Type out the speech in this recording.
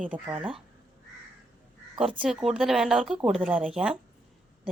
ഇതുപോലെ കുറച്ച് കൂടുതൽ വേണ്ടവർക്ക് കൂടുതൽ അരയ്ക്കാം.